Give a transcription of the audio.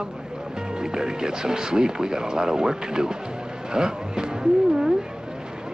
We better get some sleep. We got a lot of work to do. Huh? Mm-hmm.